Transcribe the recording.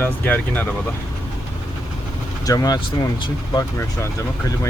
Biraz gergin arabada. Camı açtım onun için. Bakmıyor şu an cama. Klimayı